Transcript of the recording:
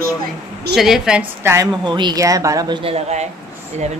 चलिए friends, time हो ही गया है, 12 बजने लगा है, 11।